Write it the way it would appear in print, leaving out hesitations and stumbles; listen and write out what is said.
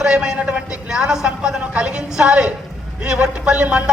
మైనటువంటి జ్ఞాన సంపదను కలిగించాలి. ఈ వట్టిపల్లి మండలం.